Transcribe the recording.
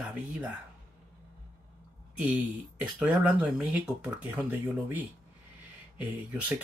La vida. Y estoy hablando de México porque es donde yo lo vi. Yo sé que